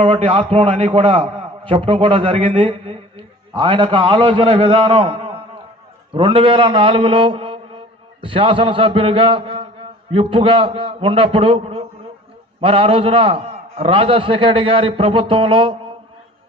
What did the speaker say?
ఆత్మను అని కూడా చెప్పడం కూడా జరిగింది. ఆయన యొక్క ఆలోచన విధానం 2004లో శాసనసభ్యునిగా విప్పుగా ఉన్నప్పుడు మరి ఆ రోజున రాజశేఖర రెడ్డి గారి ప్రభుత్వంలో.